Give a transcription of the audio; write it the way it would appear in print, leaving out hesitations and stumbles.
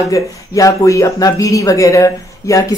या कोई अपना बीड़ी वगैरह या किसी।